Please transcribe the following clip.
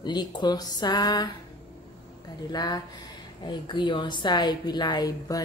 Li konsa. Gade la, e griyon sa, epi la e.